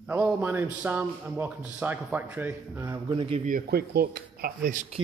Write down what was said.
Hello, my name's Sam and welcome to Cycle Factory. We're going to give you a quick look at this